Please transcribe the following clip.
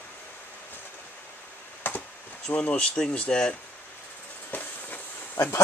It's one of those things that I buy.